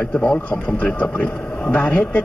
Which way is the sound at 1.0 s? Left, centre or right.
Left.